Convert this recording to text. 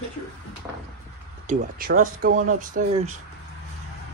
Do I trust going upstairs?